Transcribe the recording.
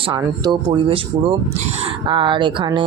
শান্ত পরিবেশ পুরো। আর এখানে।